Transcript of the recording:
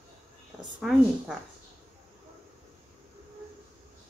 Tá saindo, tá?